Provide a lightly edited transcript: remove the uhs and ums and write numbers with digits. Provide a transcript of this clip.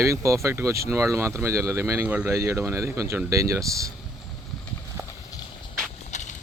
Driving పర్ఫెక్ట్గా వచ్చిన వాళ్ళు మాత్రమే చేయాలి. రిమైనింగ్ వాళ్ళు డ్రైవ్ చేయడం అనేది కొంచెం డేంజరస్.